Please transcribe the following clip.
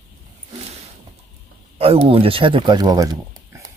아이고, 이제 새들까지 와가지고.